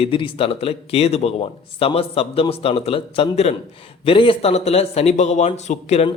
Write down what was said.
எதிரி ஸ்தானத்துல கேது பகவான், சம சப்தம ஸ்தானத்துல சந்திரன், விரயஸ்தானத்துல சனி பகவான், சுக்கிரன்.